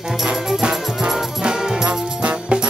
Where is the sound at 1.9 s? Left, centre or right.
Right.